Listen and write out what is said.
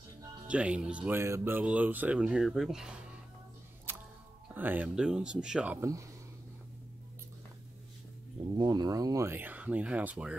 James Webb 007 here, people. I am doing some shopping. I'm going the wrong way. I need houseware.